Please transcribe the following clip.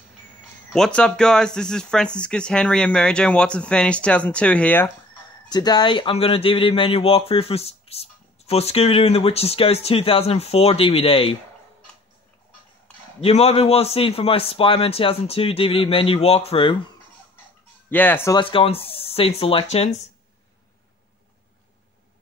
What's up, guys? This is Franciscus Henry and Mary Jane Watson Phoenix 2002 here. Today, I'm going to DVD menu walkthrough for Scooby-Doo and the Witch's Ghost 2004 DVD. You might be well seen for my Spider-Man 2002 DVD menu walkthrough. Yeah, so let's go on scene selections.